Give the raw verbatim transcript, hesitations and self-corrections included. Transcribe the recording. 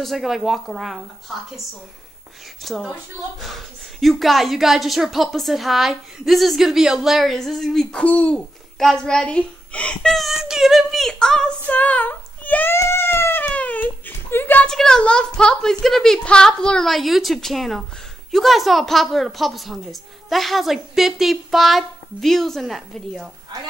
So I can like walk around. A pocketful. So Don't you love pockets? You guys, you guys just heard Papa said hi. This is gonna be hilarious. This is gonna be cool. Guys, ready? This is gonna be awesome. Yay! You guys are gonna love Papa. He's gonna be popular on my YouTube channel. You guys know how popular the Papa song is. That has like fifty-five views in that video.